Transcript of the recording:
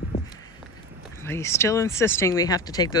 Well, he's still insisting we have to take those.